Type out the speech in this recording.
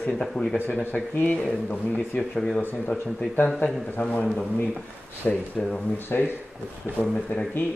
Publicaciones aquí, en 2018 había 280 y tantas y empezamos en 2006. De 2006 se pueden meter aquí.